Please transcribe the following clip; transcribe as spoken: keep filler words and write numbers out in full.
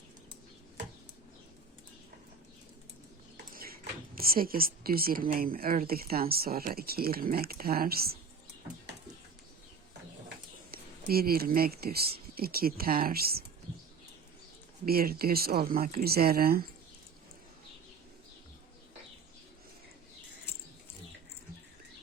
sekiz düz ilmeğimi ördükten sonra iki ilmek ters, bir ilmek düz, iki ters, bir düz olmak üzere.